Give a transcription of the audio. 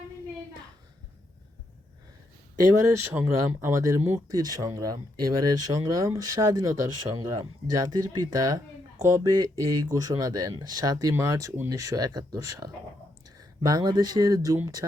এবারের সংগ্রাম আমাদের মুক্তির সংগ্রাম, এবারের সংগ্রাম স্বাধীনতার সংগ্রাম। জাতির পিতা কবে এই ঘোষণা দেন? 7ই মার্চ 1971 সাল। বাংলাদেশের জুম।